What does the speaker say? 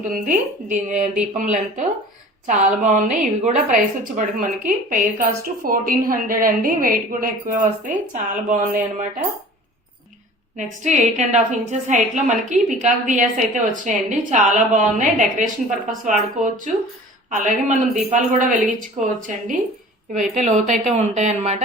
ఉంటుంది దీపం లెంత్. చాలా బాగున్నాయి. ఇవి కూడా ప్రైస్ వచ్చేపటికి మనకి పెయిర్ కాస్ట్ 1400 అండి. వెయిట్ కూడా ఎక్కువే వస్తాయి. చాలా బాగున్నాయి అనమాట. నెక్స్ట్ 8.5 ఇంచెస్ హైట్లో మనకి పికాక్ దియాస్ అయితే వచ్చినాయండి. చాలా బాగున్నాయి. డెకరేషన్ పర్పస్ వాడుకోవచ్చు. అలాగే మనం దీపాలు కూడా వెలిగించుకోవచ్చు అండి. ఇవైతే లోతు అయితే ఉంటాయి అన్నమాట.